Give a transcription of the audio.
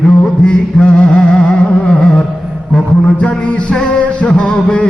অধিকার, কখন জানি শেষ হবে।